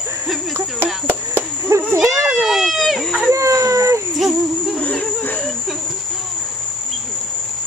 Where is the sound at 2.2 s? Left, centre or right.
Centre.